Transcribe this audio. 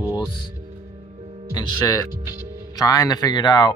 Tools and shit, trying to figure it out.